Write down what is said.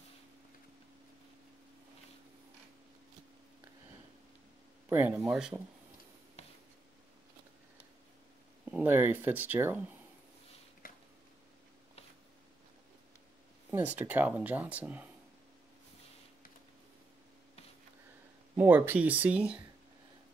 Brandon Marshall. Larry Fitzgerald. Mr. Calvin Johnson. More PC.